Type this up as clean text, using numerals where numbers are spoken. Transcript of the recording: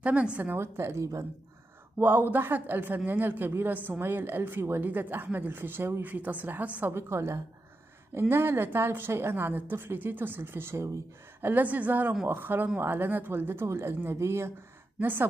8 سنوات تقريبا. وأوضحت الفنانة الكبيرة سمية الألفي والدة أحمد الفيشاوي في تصريحات سابقة لها إنها لا تعرف شيئا عن الطفل تيتوس الفيشاوي الذي ظهر مؤخرا وأعلنت والدته الأجنبية نسب.